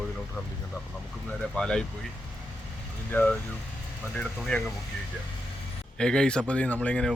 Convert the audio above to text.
Kilometre something ഉണ്ട്. അപ്പോൾ നമുക്കും നേരെ പാലായി പോയി അതിന്റെ ആ ഒരു വണ്ടിയുടെ തുണി അങ്ങ് ബുക്ക് ചെയ്യിക്കാം. ഏ ഗൈസ്, അപ്പോൾ നമ്മളിങ്ങനെ.